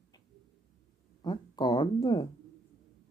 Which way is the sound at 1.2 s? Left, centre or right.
Centre.